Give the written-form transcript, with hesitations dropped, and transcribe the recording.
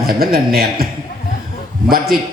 ให้มันแน่นๆ บัดสิ